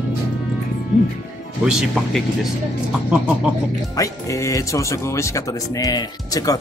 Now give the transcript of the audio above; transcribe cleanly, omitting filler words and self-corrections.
うん、美味しいパンケーキです。はい、朝食美味しかったですね。チェックアウト。